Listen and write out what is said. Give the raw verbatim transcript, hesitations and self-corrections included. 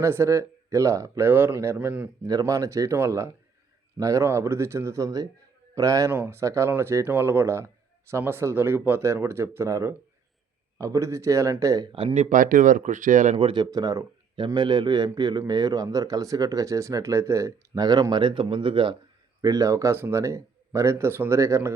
అయినా సరే ఇలా ఫ్లైఓవర్లు నిర్మి నిర్మాణం చేయటం వల్ల నగరం అభివృద్ధి చెందుతుంది. ప్రయాణం సకాలంలో చేయటం వల్ల కూడా సమస్యలు తొలగిపోతాయని కూడా చెప్తున్నారు. అభివృద్ధి చేయాలంటే అన్ని పార్టీల వారు కృషి చేయాలని కూడా చెప్తున్నారు. ఎమ్మెల్యేలు, ఎంపీలు, మేయరు అందరూ కలిసికట్టుగా చేసినట్లయితే నగరం మరింత ముందుగా వెళ్ళే అవకాశం ఉందని, మరింత సుందరీకరణ.